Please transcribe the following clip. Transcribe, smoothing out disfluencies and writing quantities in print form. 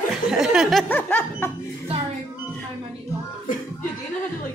Sorry, my money. Yeah, Dana had to like.